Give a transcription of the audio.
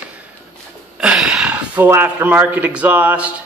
Full aftermarket exhaust.